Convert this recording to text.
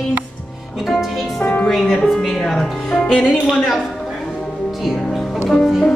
You can taste the grain that it's made out of. And anyone else, oh dear. Okay, thank